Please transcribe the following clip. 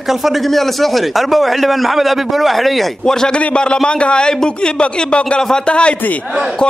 Kalfadhigii miyaa la soo xiray? Arbow, xildhibaan Maxamed Abiibgol waa xidhan yahay. War shaqadii baarlamaanka hayay bug ibag ibag galafatahayti.